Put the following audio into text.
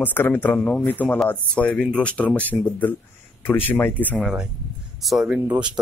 नमस्कार मित्रांनो, मी तुम्हाला आज सोयाबीन रोस्टर मशीनबद्दल थोडीशी माहिती सांगणार आहे. Soybean roster.